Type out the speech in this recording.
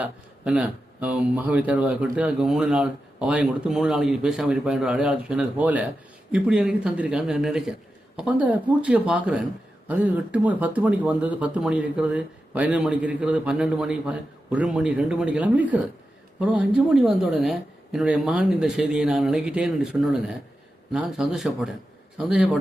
என்ன மகவை தருவாய் கொடுத்து அதுக்கு 3 நாள் அபாயம் கொடுத்து 3 நாளைக்கு பேசாமல் இருப்பாய் என்ற அடையாளத்தை சொன்னது போல இப்படி எனக்கு தந்திருக்கான்னு நான் நினைச்சேன். அப்போ அந்த பூச்சியை பார்க்குறேன். அது 8 மணி 10 மணிக்கு வந்தது, 10 மணி இருக்கிறது, 11 மணிக்கு இருக்கிறது, 12 மணி, 1 மணி, 2 மணிக்கெல்லாம் இருக்கிறது. அப்புறம் 5 மணி வந்த உடனே என்னுடைய மகன் இந்த செய்தியை நான் நினைக்கிட்டேன் என்று சொன்ன உடனே நான் சந்தோஷப்பட்டேன்.